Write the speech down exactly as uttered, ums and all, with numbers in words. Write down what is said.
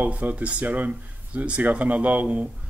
Thotë, i sqarojmë, si ka thënë Allahu.